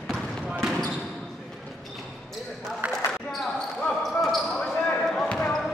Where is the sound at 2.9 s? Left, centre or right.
Centre.